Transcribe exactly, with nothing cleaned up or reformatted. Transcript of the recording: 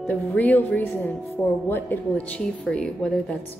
The real reason for what it will achieve for you, whether that's